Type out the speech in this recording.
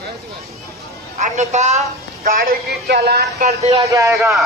अन्यथा गाड़ी की चालान कर दिया जाएगा।